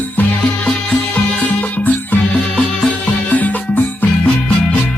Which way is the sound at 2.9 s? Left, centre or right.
Left.